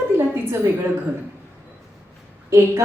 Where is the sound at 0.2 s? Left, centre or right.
Right.